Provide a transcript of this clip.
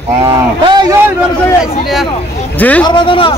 জি।